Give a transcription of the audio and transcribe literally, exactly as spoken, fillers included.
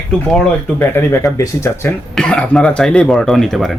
একটু বড়, একটু ব্যাটারি ব্যাকআপ বেশি চাচ্ছেন, আপনারা চাইলেই বড়টাও নিতে পারেন।